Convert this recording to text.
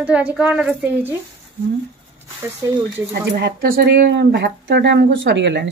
ତ ଆଜି କ'ଣ ରୋଷେଇ ହେଇଛି? ରୋଷେଇ ହଉଛି ଆଜି ଭାତ ସରି, ଭାତଟା ଆମକୁ ସରିଗଲାଣି।